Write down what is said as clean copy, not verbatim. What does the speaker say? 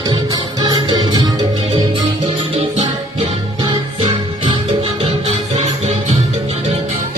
(no speech)